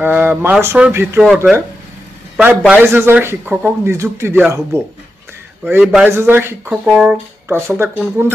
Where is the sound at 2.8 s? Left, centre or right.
Right.